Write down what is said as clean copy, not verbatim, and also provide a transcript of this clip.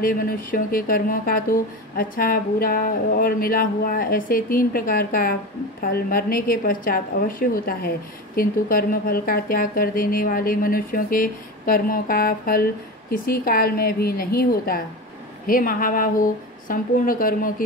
मनुष्यों के कर्मों का तो अच्छा, बुरा और मिला हुआ ऐसे तीन प्रकार का फल मरने के पश्चात अवश्य होता है, किंतु कर्म फल का त्याग कर देने वाले मनुष्यों के कर्मों का फल किसी काल में भी नहीं होता। हे महाबाहो, संपूर्ण कर्मों की।